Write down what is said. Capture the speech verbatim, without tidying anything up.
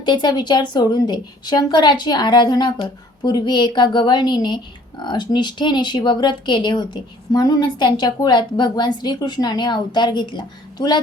हत्येचा विचार सोडून दे. शंकराची आराधना कर. पूर्वी एका गवळणीने निष्ठेने शिवव्रत केले होते. म्हणूनच त्यांच्या कुळात भगवान श्रीकृष्णाने अवतार घेतला. तुला.